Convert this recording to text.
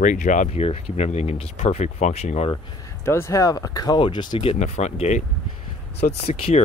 Great job here, keeping everything in just perfect functioning order. Does have a code just to get in the front gate, so it's secure.